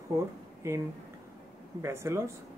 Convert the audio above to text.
4 in bachelor's.